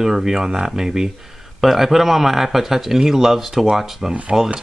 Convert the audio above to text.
Do a review on that maybe. But I put them on my iPod Touch and he loves to watch them all the